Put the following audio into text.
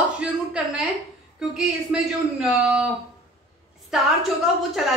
Wash जरूर करना है क्योंकि इसमें जो स्टार्च होगा वो चला।